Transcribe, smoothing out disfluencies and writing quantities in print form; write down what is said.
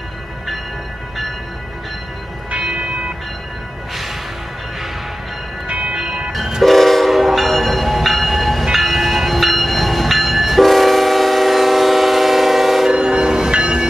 (no speech)